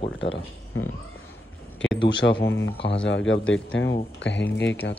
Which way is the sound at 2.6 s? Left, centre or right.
Left.